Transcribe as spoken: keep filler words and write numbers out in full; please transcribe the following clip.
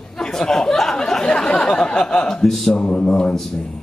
It's hot. This song reminds me.